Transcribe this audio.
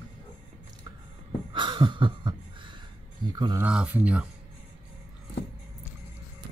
You've got to laugh, haven't you?